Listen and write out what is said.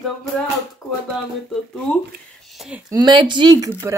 Dobra, odkładamy to tu. Magic.